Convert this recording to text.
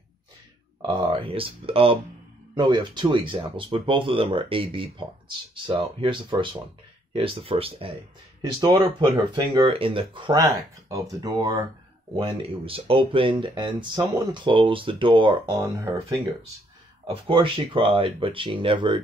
All right, here's, no, we have two examples, but both of them are AB parts. So here's the first one. Here's the first A. His daughter put her finger in the crack of the door when it was opened, and someone closed the door on her fingers. Of course she cried, but she never